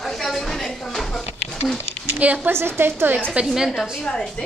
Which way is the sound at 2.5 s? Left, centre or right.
Right.